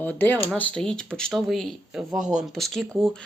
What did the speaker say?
Де у нас стоїть почтовий вагон, оскільки.